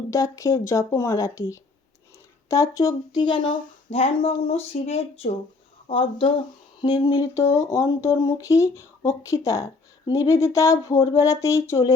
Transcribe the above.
রুদ্রাক্ষের জপমালাটি। তার চোখটি যেন ধ্যানমগ্ন শিবের চোখ, অর্ধ নির্মিলিত অন্তর্মুখী অক্ষিতার। নিবেদিতা ভোরবেলাতেই চলে।